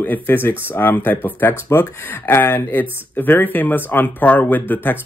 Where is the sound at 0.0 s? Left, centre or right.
Left.